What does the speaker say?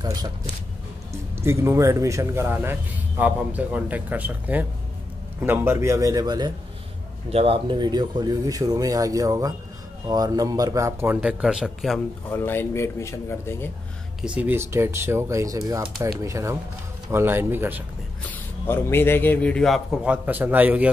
कर सकते हैं। इग्नू में एडमिशन कराना है, आप हमसे कांटेक्ट कर सकते हैं। नंबर भी अवेलेबल है, जब आपने वीडियो खोली होगी शुरू में ही आ गया होगा, और नंबर पे आप कांटेक्ट कर सकते हैं। हम ऑनलाइन भी एडमिशन कर देंगे, किसी भी स्टेट से हो, कहीं से भी हो, आपका एडमिशन हम ऑनलाइन भी कर सकते हैं। और उम्मीद है कि वीडियो आपको बहुत पसंद आई होगी।